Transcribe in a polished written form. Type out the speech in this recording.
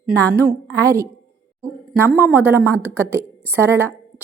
ನಾನು ಹ್ಯಾರಿ. ನಮ್ಮ ಮೊದಲ ಮಾತುಕತೆ ಸರಳ.